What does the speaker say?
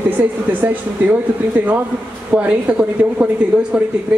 36, 37, 38, 39, 40, 41, 42, 43.